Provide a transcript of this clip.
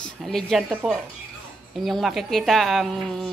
Legian to po. Inyong makikita ang